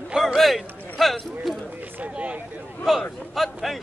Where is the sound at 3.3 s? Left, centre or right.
Centre.